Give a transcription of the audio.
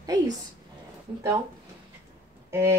É isso. Então,